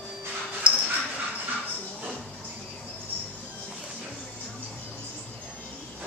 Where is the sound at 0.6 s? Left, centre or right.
Right.